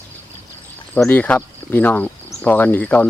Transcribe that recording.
สวัสดีครับ พี่น้อง พ้อกันอีกคือเก่า